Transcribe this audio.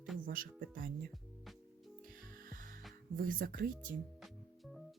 У ваших питаннях. Ви закриті.